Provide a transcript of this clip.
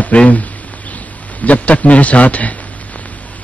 प्रेम जब तक मेरे साथ है।